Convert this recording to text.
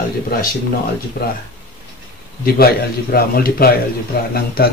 Algebra, shim noh algebra, divide algebra, multiply algebra, nangta.